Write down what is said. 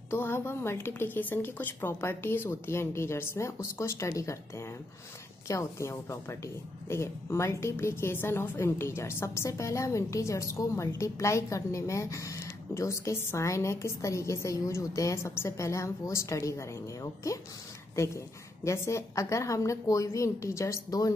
तो अब हम मल्टीप्लिकेशन की कुछ प्रॉपर्टीज होती है इंटीजर्स में, उसको स्टडी करते हैं। क्या होती है वो प्रॉपर्टी? देखिए, multiplication of integers. सबसे पहले हम इंटीजर्स को मल्टीप्लाई करने में जो उसके साइन है किस तरीके से यूज होते हैं, सबसे पहले हम वो स्टडी करेंगे। ओके, देखिए, जैसे अगर हमने कोई भी इंटीजर्स दो